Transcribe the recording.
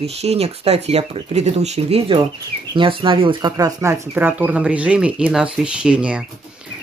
Освещение. Кстати, я в предыдущем видео не остановилась как раз на температурном режиме и на освещении.